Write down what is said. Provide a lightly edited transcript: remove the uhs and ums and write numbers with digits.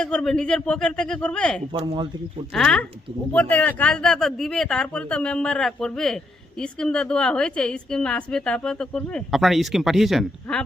করবে, নিজের পকেট থেকে করবে? উপর মহল থেকে করতে। হ্যাঁ, উপর থেকে কাজটা তো দিবে, তারপরে তো মেম্বাররা করবে। স্কিমটা দেওয়া হয়েছে, স্কিম আসবে, তারপরে তো করবে। আপনারা স্কিম পাঠিয়েছেন? হ্যাঁ।